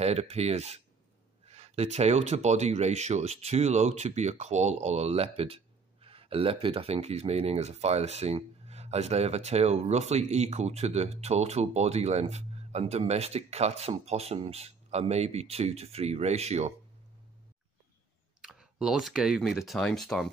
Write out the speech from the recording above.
Head appears. The tail to body ratio is too low to be a quoll or a leopard. A leopard, I think he's meaning, is a thylacine, as they have a tail roughly equal to the total body length, and domestic cats and possums are maybe 2 to 3 ratio. Loz gave me the timestamp.